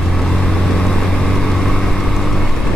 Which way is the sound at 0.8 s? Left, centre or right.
Centre.